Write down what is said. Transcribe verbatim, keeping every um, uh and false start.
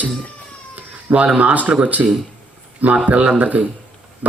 వాళ్ళు మా హాస్టల్కి వచ్చి మా పిల్లలందరికీ.